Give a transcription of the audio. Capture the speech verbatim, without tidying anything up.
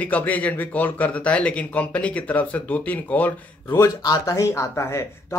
Recovery agent भी call कर देता है, लेकिन कंपनी की तरफ से दो तीन कॉल रोज आता ही आता है। तो।